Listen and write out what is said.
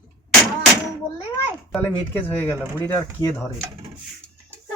বললেই হয়। তাহলে মিটকেজ হয়ে গেল, বুড়িটা আর কে ধরে?